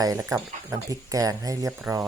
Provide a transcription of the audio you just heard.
และกับน้ำพริกแกงให้เรียบร้อย